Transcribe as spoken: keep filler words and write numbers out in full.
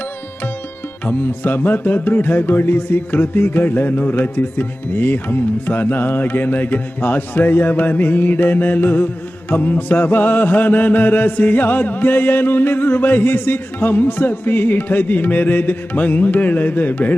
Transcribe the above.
ಹಂಸಮತ ದೃಢಗೊಳಿಸಿ ಕೃತಿಗಳನ್ನು ರಚಿಸಿ ನೀ ಹಂಸನಾಗೆನಗೆ ಆಶ್ರಯವ ನೀಡೆನಲು. ಹಂಸವಾಹನ ನರಸಿಯಾಜ್ಞೆಯನು ನಿರ್ವಹಿಸಿ ಹಂಸಪೀಠದಿ ಮೆರೆದೆ ಮಂಗಳದ ಬೆಳ.